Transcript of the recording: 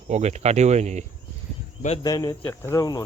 ઓગેટ કાઢી હોય ને એ બધાને અત્યારે ધરવનો.